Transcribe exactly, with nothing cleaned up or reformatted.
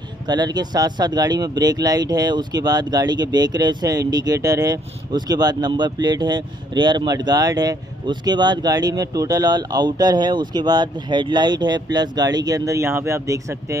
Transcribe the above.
Colour के साथ साथ गाड़ी में ब्रेक लाइट है, उसके बाद गाड़ी के ब्रेक रेस है, इंडिकेटर है, उसके बाद नंबर प्लेट है, रियर मडगार्ड है, उसके बाद गाड़ी में total all outer है, उसके बाद हेडलाइट है, प्लस गाड़ी के अंदर यहाँ पे आप देख सकते हैं।